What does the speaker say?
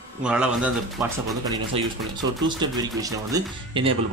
உங்களால் வந்து அந்த வாட்ஸ்அப் வந்து கண்டினியூஸாக யூஸ் பண்ணி. ஸோ 2 ஸ்டெப் வெரிஃபிகேஷனை வந்து எனேபிள்.